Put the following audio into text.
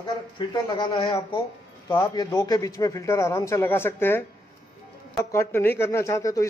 अगर फिल्टर लगाना है आपको तो आप ये दो के बीच में फिल्टर आराम से लगा सकते हैं। आप कट नहीं करना चाहते तो।